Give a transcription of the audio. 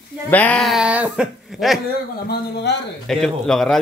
Ven. ¿Cómo le digo que con la mano lo agarre? Es que lo agarra.